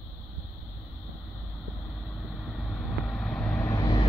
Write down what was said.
(no speech)